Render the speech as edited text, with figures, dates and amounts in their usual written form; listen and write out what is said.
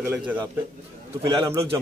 अलग जगह पे। तो फिलहाल हम लोग।